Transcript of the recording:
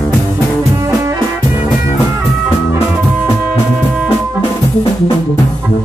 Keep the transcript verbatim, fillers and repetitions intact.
(no speech)